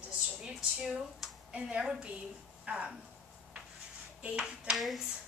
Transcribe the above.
Distribute 2, and there would be 8 thirds.